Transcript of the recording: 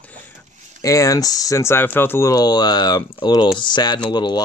And since I felt a little sad and a little